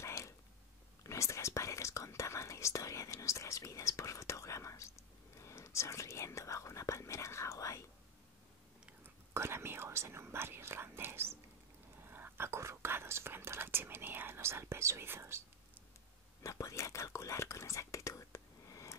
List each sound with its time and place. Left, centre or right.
0.0 s a sound: left
1.0 s speech: left
9.0 s speech: right
16.4 s speech: left